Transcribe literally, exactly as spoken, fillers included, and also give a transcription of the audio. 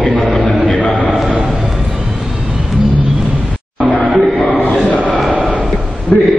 เป็นกำนันผู้ใหญ่บ้าน ทำงานด้วยความเสียสละ ด้วย